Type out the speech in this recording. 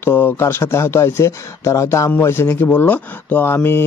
তো কার সাথে হয়তো আইছে, তারা হয়তো আম্মু আইছে নাকি বললো। তো আমি।